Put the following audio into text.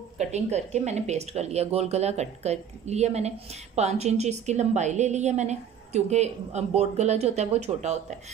Cutting करके मैंने paste कर लिया। गोल गला कट कर लिया मैंने, 5 इंच इसकी लंबाई ले ली है मैंने, क्योंकि बोट गला जो होता है वो छोटा होता है।